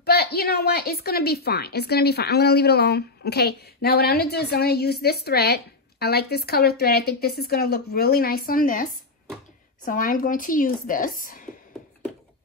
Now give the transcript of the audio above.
But you know what? It's going to be fine. It's going to be fine. I'm going to leave it alone. Okay. Now what I'm going to do is I'm going to use this thread. I like this color thread. I think this is going to look really nice on this. So I'm going to use this.